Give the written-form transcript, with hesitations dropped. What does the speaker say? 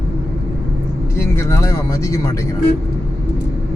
டிஎன்கிறனால இவன் மதிக்க மாட்டேங்கிறான்.